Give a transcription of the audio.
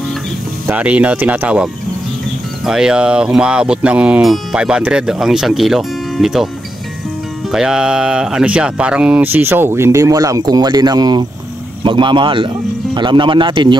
Tari na tinatawag ay humaabot ng 500 ang isang kilo nito. Kaya ano siya, parang siso, hindi mo alam kung alin ang magmamahal. Alam naman natin.